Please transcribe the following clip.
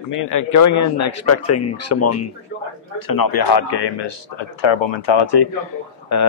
I mean, going in expecting someone to not be a hard game is a terrible mentality.